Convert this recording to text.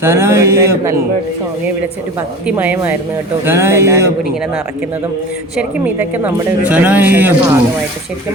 ഓരോരുത്തരായിട്ട് നല്ലൊരു സ്വാമിയെ വിളിച്ചൊരു ഭക്തിമയമായിരുന്നു കേട്ടോ വീട്ടിലെല്ലാവരും കൂടി ഇങ്ങനെ നിറയ്ക്കുന്നതും. ശരിക്കും ഇതൊക്കെ നമ്മുടെ ഒരു ട്രഡീഷന്റെ ഭാഗമായിട്ട് ശരിക്കും.